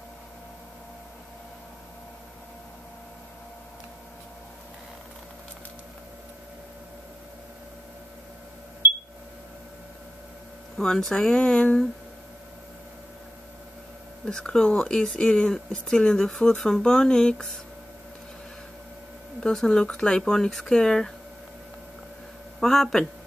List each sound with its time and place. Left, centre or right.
10.8 s speech: centre
14.2 s speech: centre
19.6 s speech: centre
22.6 s speech: centre